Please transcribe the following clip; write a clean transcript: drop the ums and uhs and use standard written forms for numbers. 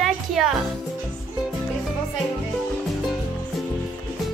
Aqui, ó. Eles conseguem ver.